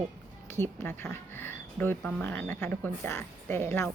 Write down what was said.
6 คลิปนะคะ โดยประมาณนะคะ ทุกคนจ๋าแต่เรา